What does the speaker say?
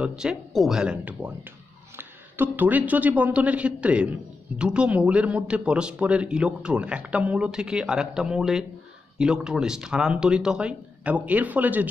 হচ্ছে covalent bond. তো তড়িৎযোজী বন্ধনের ক্ষেত্রে দুটো মৌলের মধ্যে পরস্পরের ইলেকট্রন একটা মৌল থেকে আর একটা মৌলে ইলেকট্রন স্থানান্তরিত হয় এবং এর ফলে যে